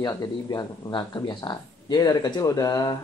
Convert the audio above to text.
Jadi biar nggak kebiasaan. Jadi dari kecil udah.